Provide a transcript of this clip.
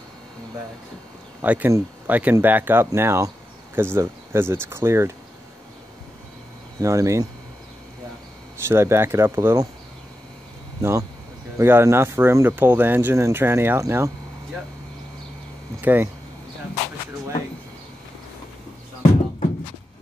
Back. I can back up now because it's cleared. You know what I mean? Yeah. Should I back it up a little? No? Okay. We got enough room to pull the engine and tranny out now? Yep. Okay. You have to push it away somehow.